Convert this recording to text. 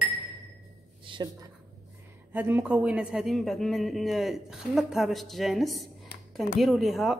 الشب. هاد المكونات هذه من بعد ما خلطتها باش تجانس كنديروا ليها.